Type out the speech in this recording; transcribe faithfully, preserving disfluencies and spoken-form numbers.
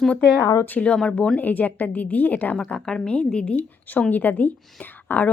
মধ্যে আরও ছিল আমার বোন, এই যে একটা দিদি, এটা আমার কাকার মেয়ে দিদি সঙ্গীতা দি। আরও।